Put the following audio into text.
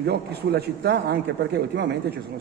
Gli occhi sulla città, anche perché ultimamente ci sono